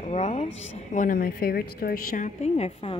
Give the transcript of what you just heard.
Ross, one of my favorite stores shopping. I found